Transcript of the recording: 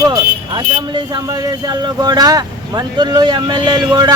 Assembly సమావేశాల్లో కూడా మంత్రులు, ఎమ్మెల్యేలు కూడా.